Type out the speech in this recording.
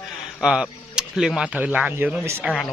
អឺភ្លៀងមកត្រូវឡានយើងនឹងវាស្អាត។